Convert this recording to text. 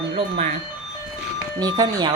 ร่มมา มีข้าวเหนียว